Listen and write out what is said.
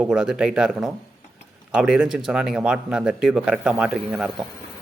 போகக்கூடாது, டைட்டாக இருக்கணும். அப்படி இருந்துச்சுன்னு சொன்னால் நீங்கள் மாட்டின அந்த டியூப்பை கரெக்டாக மாட்டிருக்கீங்கன்னு அர்த்தம்.